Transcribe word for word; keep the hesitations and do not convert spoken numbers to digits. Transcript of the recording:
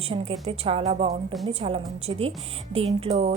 అయితే చాలా బాగుంటుంది, చాలా మంచిది. దీంట్లో.